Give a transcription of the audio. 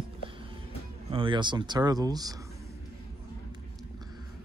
Oh, they got some turtles.